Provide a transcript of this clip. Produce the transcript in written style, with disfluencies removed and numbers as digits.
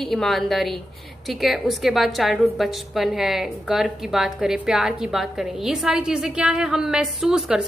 ईमानदारी, ठीक है। उसके बाद चाइल्डहुड, बचपन है, गर्व की बात करें, प्यार की बात करें, ये सारी चीजें क्या है, हम महसूस कर।